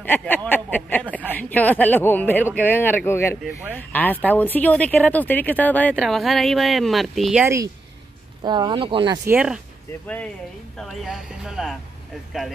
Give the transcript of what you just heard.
Llamamos a los bomberos ahí. Llamamos a los bomberos porque vengan a recoger. Sí, pues. Ah, está bueno. Sí, yo de qué rato usted vi que estaba de trabajar ahí, va de martillar y trabajando con la sierra. Sí, pues, ahí estaba ya haciendo la escalera.